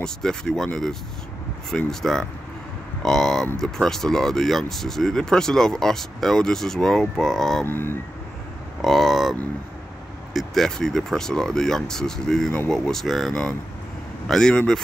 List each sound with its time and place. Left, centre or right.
0.0 s speech: centre
1.9 s speech: centre
7.6 s speech: left
8.8 s speech: centre